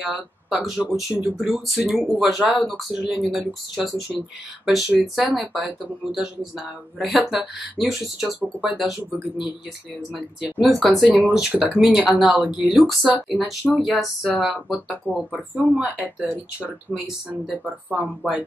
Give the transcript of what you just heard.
Я также очень люблю, ценю, уважаю, но, к сожалению, на люкс сейчас очень большие цены, поэтому даже не знаю, вероятно, нишу сейчас покупать даже выгоднее, если знать где. Ну и в конце немножечко так, мини-аналоги люкса. И начну я с вот такого парфюма. Это Richard Mason de Parfum White.